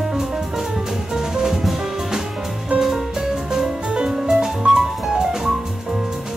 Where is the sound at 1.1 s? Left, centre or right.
Centre.